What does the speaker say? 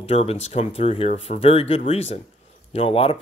Durbans come through here for very good reason. You know, a lot of